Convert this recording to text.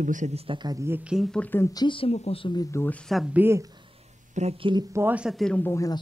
Você destacaria que é importantíssimo o consumidor saber para que ele possa ter um bom relacionamento?